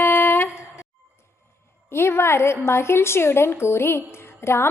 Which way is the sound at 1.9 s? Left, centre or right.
Left.